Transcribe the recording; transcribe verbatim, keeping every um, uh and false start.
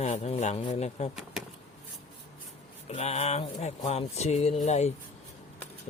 น้าทั้งหลังเลยนะครับ ล้างให้ความชื้นไล่